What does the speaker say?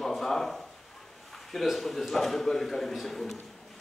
Altar și răspundeți la întrebările care vi se pun.